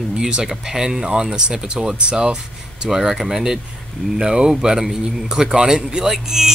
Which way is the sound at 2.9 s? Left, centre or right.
Centre.